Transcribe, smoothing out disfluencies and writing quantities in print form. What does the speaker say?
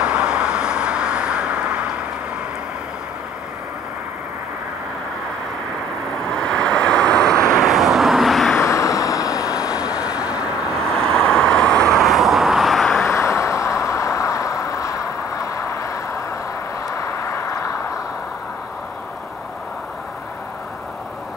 (no speech)